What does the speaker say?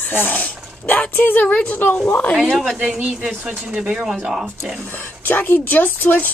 That's his original one. I know, but they need to switch into bigger ones often. Jackie just switched.